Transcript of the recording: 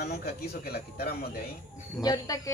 Nunca quiso que la quitáramos de ahí. ¿Y ahorita qué?